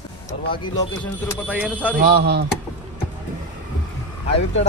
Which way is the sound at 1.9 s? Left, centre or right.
Right.